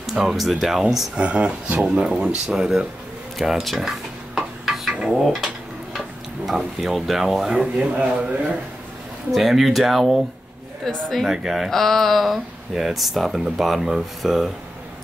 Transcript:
Oh, because the dowels? Uh-huh. It's holding that one side up. Gotcha. So, pop the old dowel out. Get him out of there. Damn you, dowel. This thing? That guy. Oh. Yeah, it's stopping the bottom of the